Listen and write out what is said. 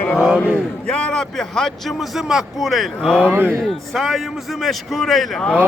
Amin. Ya Rabbi haccımızı makbul eyle. Amin. Sayımızı meşgul eyle.